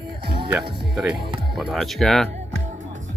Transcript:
5-3. Подачка.